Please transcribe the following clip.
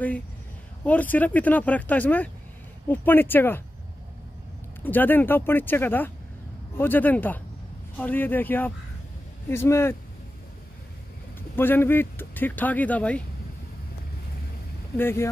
गई। और सिर्फ इतना फर्क था इसमें ऊपर नीचे का, ज़्यादा नहीं था, ऊपर नीचे का था, वो ज़्यादा नहीं था। और ये देखिए आप, इसमें वजन भी ठीक ठाक ही था भाई। देखिए।